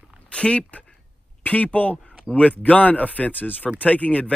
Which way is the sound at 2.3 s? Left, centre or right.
Right.